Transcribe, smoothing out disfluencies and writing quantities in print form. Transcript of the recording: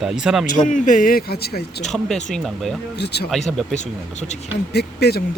이 사람 이거 1000배의 가치가 있죠. 1000배 수익 난 거예요? 그렇죠. 아, 이 사람 몇 배 수익 난 거예요, 솔직히? 한 100배 정도.